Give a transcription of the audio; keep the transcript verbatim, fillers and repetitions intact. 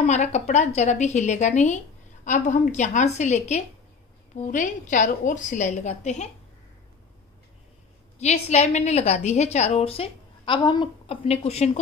हमारा कपड़ा जरा भी हिलेगा नहीं। अब हम यहाँ से लेके पूरे चारों ओर सिलाई लगाते हैं। ये सिलाई मैंने लगा दी है चारों ओर से। अब हम अपने कुशन को।